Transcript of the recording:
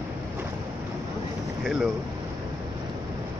Hello.